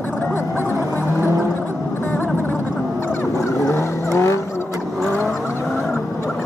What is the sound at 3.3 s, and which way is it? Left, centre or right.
Vehicle, left.